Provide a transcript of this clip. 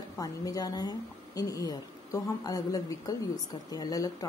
पानी में जाना है, इन एयर, तो हम अलग अलग व्हीकल यूज़ करते हैं, अलग अलग।